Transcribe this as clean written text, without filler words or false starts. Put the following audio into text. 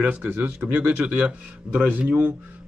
Бурятская звездочка. Мне говорят, что это я дразню.